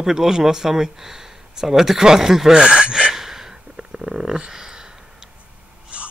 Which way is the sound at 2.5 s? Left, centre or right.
Right.